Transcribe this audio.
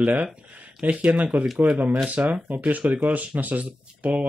Μπλε. Έχει έναν κωδικό εδώ μέσα, ο οποίος κωδικός, να σας πω.